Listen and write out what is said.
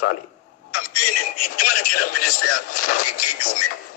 Sanneh. Campaigning, jumaa le keta minister yaa ke joo meŋ?